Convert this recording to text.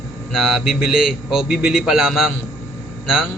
Na bibili o bibili pa lamang ng